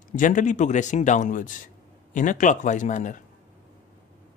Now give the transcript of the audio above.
Generally progressing downwards in a clockwise manner.